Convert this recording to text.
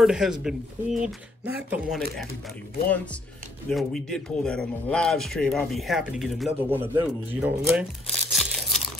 Has been pulled. Not the one that everybody wants, though we did pull that on the live stream. I'll be happy to get another one of those, you know what I'm saying?